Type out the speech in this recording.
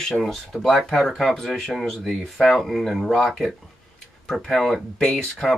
The black powder compositions, the fountain and rocket propellant base